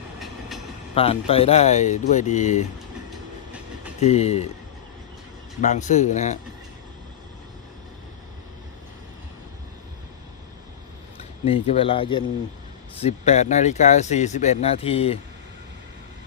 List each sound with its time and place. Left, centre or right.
0.2 s train: centre
0.9 s speech: centre
3.1 s train: centre
4.0 s speech: centre
5.5 s speech: centre
11.2 s speech: centre